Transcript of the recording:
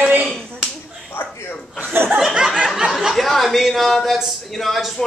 Fuck you. Yeah, I mean, that's, you know, I just want.